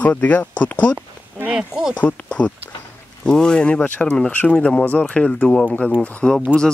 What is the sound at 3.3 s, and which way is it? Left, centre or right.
Speech, centre.